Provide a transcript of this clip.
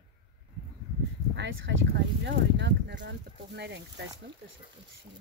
Այս խաչքարի վրա, օրինակ, նռան պտուղներ ենք տեսնում, տեսեք ինչ սիրուն։